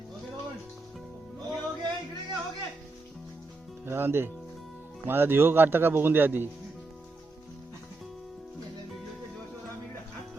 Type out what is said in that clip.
राहून दे, मला धियो काढता का बघून दे आधी.